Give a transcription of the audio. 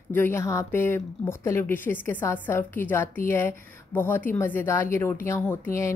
जो यहाँ पे मुख्तलिफ़ डिशेस के साथ सर्व की जाती है। बहुत ही मज़ेदार ये रोटियाँ होती हैं।